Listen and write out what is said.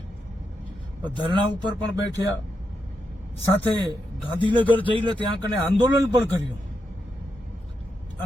ધરણા ઉપર પણ બેઠ્યા, સાથે ગાંધીનગર જઈને ત્યાં કને આંદોલન પણ કર્યું.